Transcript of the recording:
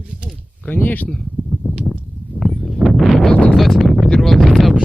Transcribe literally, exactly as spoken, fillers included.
Конечно. Так, кстати, там підірвалося. Це.